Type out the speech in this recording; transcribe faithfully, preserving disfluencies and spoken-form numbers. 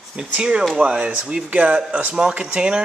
Material-wise, we've got a small container.